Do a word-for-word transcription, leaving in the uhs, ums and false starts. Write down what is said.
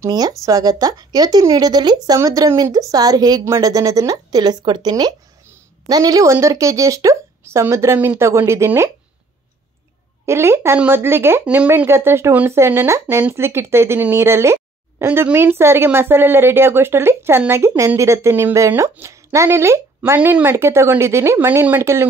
ಆತ್ಮೀಯ ಸ್ವಾಗತ. ಇವತ್ತಿನ ವಿಡಿಯೋದಲ್ಲಿ ಸಮುದ್ರ ಮೀನ್ದು ಸಾರು ಹೇಗೆ ಮಾಡೋದನ್ನೋದನ್ನು ತಿಳಿಸ್ಕೊಡ್ತೀನಿ. ನಾನಿಲ್ಲಿ ಒಂದೂವರೆ ಕೆ ಜಿಯಷ್ಟು ಸಮುದ್ರ ಮೀನು ತಗೊಂಡಿದ್ದೀನಿ. ಇಲ್ಲಿ ನಾನು ಮೊದಲಿಗೆ ನಿಂಬೆಹಣ್ಣು ಗಾತ್ರಷ್ಟು ಹುಣಸೆ ಹಣ್ಣನ್ನು ನೆನೆಸ್ಲಿಕ್ಕೆ ಇಡ್ತಾ ಇದ್ದೀನಿ ನೀರಲ್ಲಿ. ನಮ್ಮದು ಮೀನು ಸಾರಿಗೆ ಮಸಾಲೆ ಎಲ್ಲ ರೆಡಿ ಆಗುವಷ್ಟರಲ್ಲಿ ಚೆನ್ನಾಗಿ ನೆಂದಿರುತ್ತೆ ನಿಂಬೆಹಣ್ಣು. ನಾನಿಲ್ಲಿ ಮಣ್ಣಿನ ಮಡಿಕೆ ತಗೊಂಡಿದ್ದೀನಿ. ಮಣ್ಣಿನ ಮಡಿಕೆಯಲ್ಲಿ.